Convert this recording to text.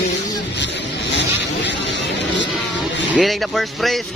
Getting the first place.